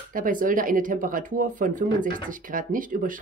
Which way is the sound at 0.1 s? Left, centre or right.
Right.